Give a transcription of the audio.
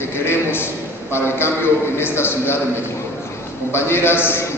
Que queremos para el cambio en esta Ciudad de México. Compañeras.